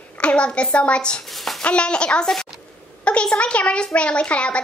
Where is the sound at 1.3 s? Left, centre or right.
Centre.